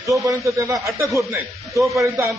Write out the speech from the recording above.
जोपर्यंत त्यांना अटक होत नाही तोपर्यंत.